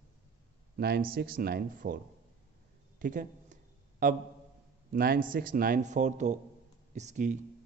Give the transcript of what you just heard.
9694, ठीक है। अब 9694 तो इसकी।